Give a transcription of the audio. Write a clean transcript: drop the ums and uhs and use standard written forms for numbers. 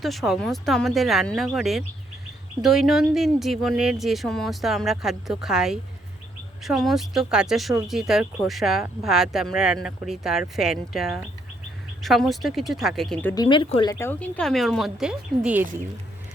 তো সমস্ত আমাদের রান্নাঘরের দৈনন্দিন জীবনের যে সমস্ত আমরা খাদ্য খাই, সমস্ত কাঁচা সবজি তার খোসা, ভাত আমরা রান্না করি তার ফ্যানটা, সমস্ত কিছু থাকে, কিন্তু ডিমের খোলাটাও কিন্তু আমি ওর মধ্যে দিয়ে দিই।